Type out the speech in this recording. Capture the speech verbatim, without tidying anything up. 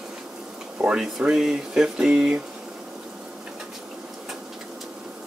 forty-three, fifty.